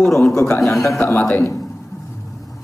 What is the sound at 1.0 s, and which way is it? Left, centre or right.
Speech, left.